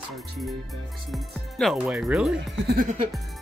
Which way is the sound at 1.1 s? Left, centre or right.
Centre.